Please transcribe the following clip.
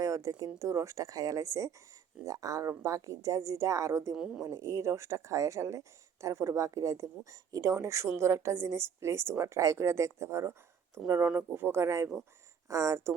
অর্ধেক কিন্তু রসটা খাইয়া লাইছে, আর বাকি যা যেটা আরও দিমু, মানে এই রসটা খাইয়া সারলে তারপরে বাকিটা দিমু। এটা অনেক সুন্দর একটা জিনিস, প্লিজ তোমরা ট্রাই করে দেখতে পারো, তোমরা অনেক উপকার আইব। আর।